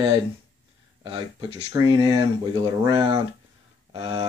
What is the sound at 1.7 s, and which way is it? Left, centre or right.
Speech, centre.